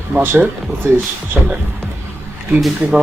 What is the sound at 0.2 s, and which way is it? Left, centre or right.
Speech, right.